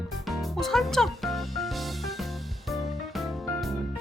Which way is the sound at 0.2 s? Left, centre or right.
Centre.